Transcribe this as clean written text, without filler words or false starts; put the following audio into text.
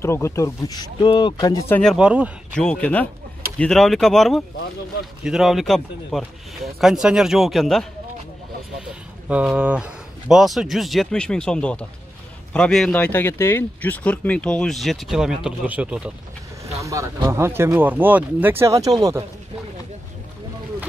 Көтөргүчтө кондиционер барбы? Жок экен, а? Гидравлика барбы? Гидравлика бар. Кондиционер жок экен да. Баасы 170 000 сом деп атат. Пробегин да айта кетейин, 140 907 километрди көрсөтүп атат. Аха, кеми бар. Могу Нексия канча болуп атат?